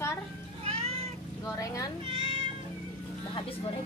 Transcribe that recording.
Gorengan udah habis goreng.